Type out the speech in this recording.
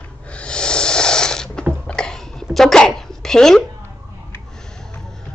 Okay. It's okay. Pain.